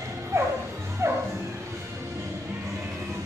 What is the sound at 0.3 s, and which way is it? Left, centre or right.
Music, right.